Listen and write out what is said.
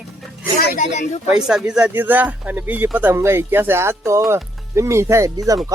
પૈસા બીજા દીધા અને બીજી પતંગ મંગાવી. ક્યાં છે આજ તો હવે ગમે થાય બીજાનું.